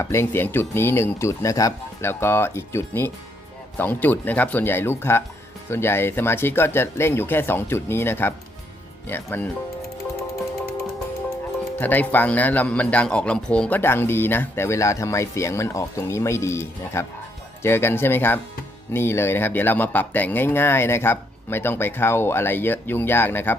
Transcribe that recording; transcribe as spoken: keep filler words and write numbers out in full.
เร่งเสียงจุดนี้ หนึ่ง จุดนะครับ แล้วก็อีกจุดนี้ สอง จุดนะครับ ส่วนใหญ่ลูกค้าส่วนใหญ่สมาชิกก็จะเร่งอยู่แค่ สอง จุดนี้นะครับ เนี่ยมัน ถ้าได้ฟังนะมันดังออกลำโพงก็ดังดีนะ แต่เวลาทำไมเสียงมันออกตรงนี้ไม่ดีนะครับ เจอกันใช่ไหมครับ นี่เลยนะครับ เดี๋ยวเรามาปรับแต่งง่าย ๆนะครับ ไม่ต้องไปเข้าอะไรเยอะยุ่งยากนะครับ